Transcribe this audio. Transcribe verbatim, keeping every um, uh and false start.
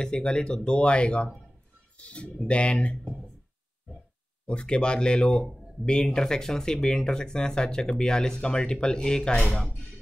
Basically तो दो आएगा। Then उसके बाद ले लो B intersection C, B intersection है सात छः बयालीस का मल्टीपल एक आएगा।